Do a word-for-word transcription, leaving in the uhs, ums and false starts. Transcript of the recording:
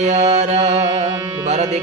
यारा। दोबारा देख।